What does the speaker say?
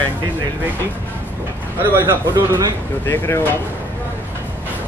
Canteen railway की। अरे भाई साहब फोटो वोटो नहीं जो देख रहे हो आप।